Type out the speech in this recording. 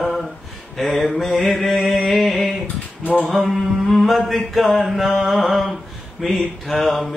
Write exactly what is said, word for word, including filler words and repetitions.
है मेरे मोहम्मद का नाम मीठा।